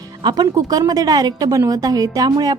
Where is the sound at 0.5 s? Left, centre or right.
Right.